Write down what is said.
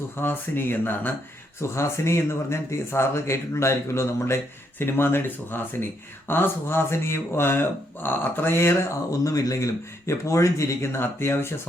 സുഹാസിനി എന്നാണ്. സുഹാസിനി എന്ന് പറഞ്ഞാൽ സാറ് കേട്ടിട്ടുണ്ടായിരിക്കുമല്ലോ, നമ്മുടെ സിനിമാ നടി സുഹാസിനി. ആ സുഹാസിനി അത്രയേറെ ഒന്നുമില്ലെങ്കിലും എപ്പോഴും ചിരിക്കുന്ന അത്യാവശ്യ.